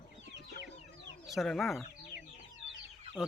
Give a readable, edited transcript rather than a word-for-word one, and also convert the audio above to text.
సరేనా?